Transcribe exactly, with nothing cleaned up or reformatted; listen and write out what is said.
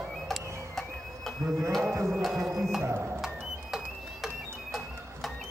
Desde antes de la conquista.